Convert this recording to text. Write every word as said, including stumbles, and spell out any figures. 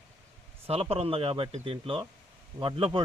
Sulphur ఉంది కాబట్టి దీంట్లో వడ్ల పొడి.